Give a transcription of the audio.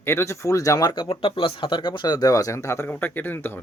এটা হচ্ছে ফুল জামার কাপড়টা প্লাস হাতার কাপড় সাথে দেওয়া আছে। এখান থেকে হাতার কাপড়টা কেটে নিতে হবে।